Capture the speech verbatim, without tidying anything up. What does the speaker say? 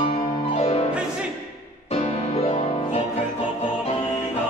変身。